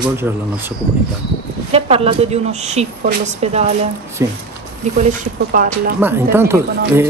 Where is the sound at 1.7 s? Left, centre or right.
Right.